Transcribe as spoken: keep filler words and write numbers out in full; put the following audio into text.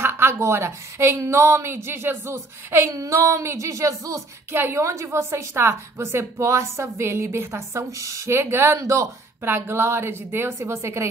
Agora, em nome de Jesus, em nome de Jesus, que aí onde você está, você possa ver libertação chegando para a glória de Deus, se você crê.